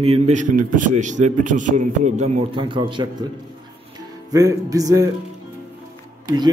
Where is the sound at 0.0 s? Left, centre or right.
Right.